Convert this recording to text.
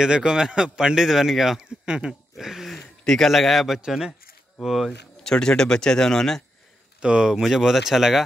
ये देखो मैं पंडित बन गया हूँ। टीका लगाया बच्चों ने, वो छोटे छोटे बच्चे थे उन्होंने, तो मुझे बहुत अच्छा लगा।